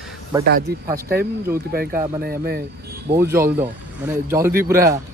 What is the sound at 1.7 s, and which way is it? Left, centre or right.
Speech, right.